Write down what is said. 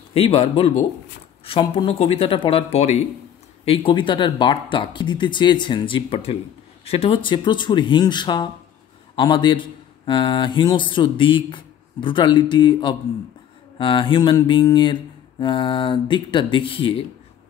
এইবার বলবো, সম্পূর্ণ কবিতাটা পড়ার পরে এই কবিতাটার বার্তা কি দিতে চেয়েছেন জিব প্যাটেল, সেটা হচ্ছে প্রচুর হিংসা, আমাদের হিংস্র দিক, brutality of human বিইংয়ের দিকটা দেখিয়ে।